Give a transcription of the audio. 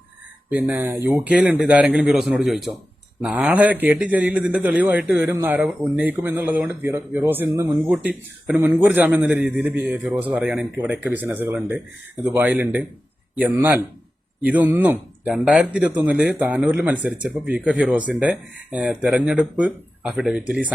പിന്നെ UK-യിലുണ്ട്. ഇതാരെങ്കിലും ഫിറോസിനോട് ചോദിച്ചോ? നാളെ KT Jaleel ഇതിന്റെ തെളിവായിട്ട് വരും, ആരോ ഉന്നയിക്കും എന്നുള്ളത് കൊണ്ട് ഫിറോസ് ഇന്ന് മുൻകൂട്ടി ഒരു മുൻകൂർ ജാമ്യം എന്നുള്ള രീതിയിൽ ഫിറോസ് പറയുകയാണ്, എനിക്ക് ഇവിടെയൊക്കെ ബിസിനസ്സുകളുണ്ട്, ദുബായിലുണ്ട്. എന്നാൽ ഇതൊന്നും 2021 താനൂരിൽ മത്സരിച്ചപ്പോൾ PK ഫിറോസിന്റെ തെരഞ്ഞെടുപ്പ് അഫിഡവിറ്റിൽ ഈ